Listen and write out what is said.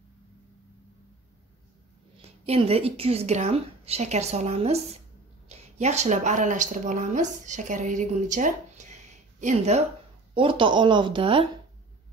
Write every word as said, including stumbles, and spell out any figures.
Endi ikki yuz gramm shakar solamiz. Yaxshilab aralashtirib olamiz shakar erigunicha. Endi o'rta olovda.